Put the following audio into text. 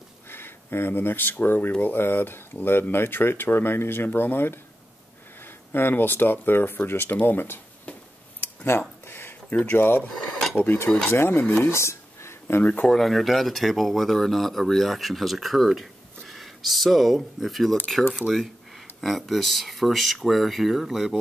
And the next square we will add lead nitrate to our magnesium bromide. And we'll stop there for just a moment. Now, your job will be to examine these and record on your data table whether or not a reaction has occurred. So, if you look carefully at this first square here, labeled